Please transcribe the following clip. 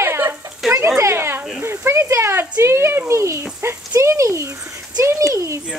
Down. Bring it down. Bring it down to your knees. To your knees. To your knees.